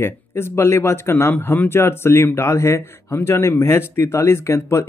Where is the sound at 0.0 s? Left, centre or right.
Left.